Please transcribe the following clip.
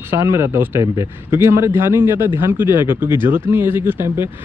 में रहता है उस टाइम पे, क्योंकि हमारे ध्यान ही नहीं जाता। ध्यान क्यों जाएगा, क्योंकि जरूरत नहीं है ऐसी कि उस टाइम पे।